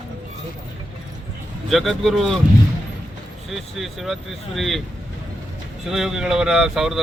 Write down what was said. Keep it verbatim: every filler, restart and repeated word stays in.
ಜಗದ್ಗುರು ಶ್ರೀ ಶ್ರೀ ಶಿವರಾತ್ರೀಶ್ವರಿ ಶಿವಯೋಗಿಗಳವರ ಸಾವಿರದ.